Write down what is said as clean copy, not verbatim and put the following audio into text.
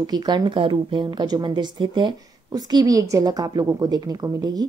कि कर्ण का रूप है, उनका जो मंदिर स्थित है, उसकी भी एक झलक आप लोगों को देखने को मिलेगी।